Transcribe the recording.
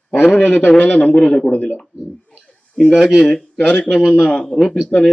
ಅವರು ರಜೆ ತಗೊಳ್ಳಲ್ಲ, ನಮಗೂ ರಜೆ ಕೊಡೋದಿಲ್ಲ. ಹಿಂಗಾಗಿ ಕಾರ್ಯಕ್ರಮವನ್ನ ರೂಪಿಸ್ತಾನೆ.